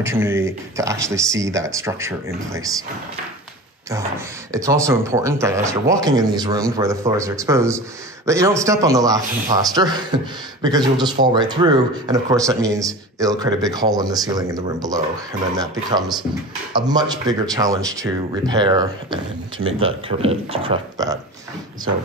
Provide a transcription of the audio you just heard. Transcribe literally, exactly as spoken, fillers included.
Opportunity to actually see that structure in place. Uh, it's also important that as you're walking in these rooms where the floors are exposed, that you don't step on the lath and plaster because you'll just fall right through. And of course, that means it'll create a big hole in the ceiling in the room below. And then that becomes a much bigger challenge to repair and to make that correct, to correct that. So.